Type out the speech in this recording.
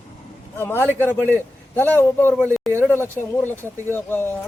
ಆ ಮಾಲೀಕರ ಬಳಿ ತಲಾ ಒಬ್ಬೊಬ್ಬರ ಬಳಿ 2 ಲಕ್ಷ 3 ಲಕ್ಷ ತೆಗೆಯುವ.